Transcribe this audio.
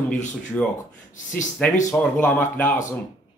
Bir suçu yok. Sistemi sorgulamak lazım.